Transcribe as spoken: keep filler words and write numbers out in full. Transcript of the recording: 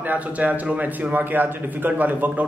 आज सोचा यार चलो मैं एच सी वर्मा के आज डिफिकल्ट वाले वर्कआउट।